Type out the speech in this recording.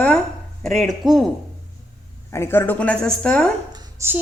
रेडकू. आणि करडू कुणाचं असतं?